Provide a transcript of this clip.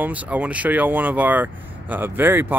I want to show y'all one of our very popular.